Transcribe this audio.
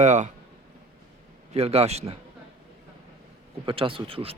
Wielgaśne. Kupę czasu już.